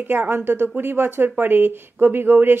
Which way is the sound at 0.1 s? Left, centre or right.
Right.